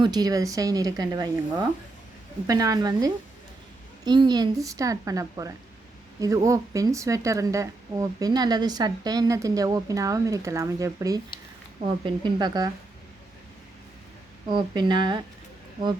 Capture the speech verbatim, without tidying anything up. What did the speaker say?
நூற்றி இருபது செயின் இருக்குன்னு வையுங்கோ. இப்போ நான் வந்து இங்கேருந்து ஸ்டார்ட் பண்ண போகிறேன். இது ஓப்பன் ஸ்வெட்டருண்ட ஓப்பன் அல்லது சட்டை என்னத்தின் ஓப்பனாகவும் இருக்கலாம். இது எப்படி ஓப்பன் பின்பக்கம் ஓப்பனாக.